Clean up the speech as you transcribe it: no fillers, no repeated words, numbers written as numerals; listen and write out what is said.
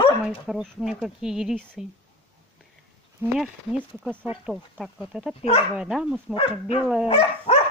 Мои хорошие, у меня какие ирисы. У меня несколько сортов. Так, вот это первое, да, мы смотрим. Белая.